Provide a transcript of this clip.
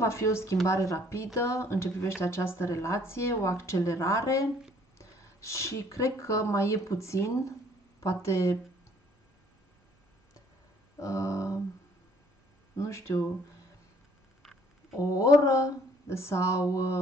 Va fi o schimbare rapidă în ce privește această relație, o accelerare și cred că mai e puțin, poate, nu știu, o oră sau.